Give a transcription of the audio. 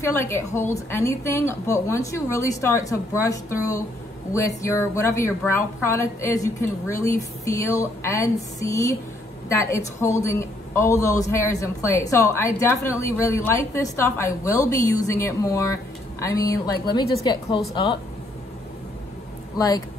Feel like it holds anything, but once you really start to brush through with your whatever your brow product is, you can really feel and see that it's holding all those hairs in place. So I definitely really like this stuff. I will be using it more. I mean, like, let me just get close up. Like,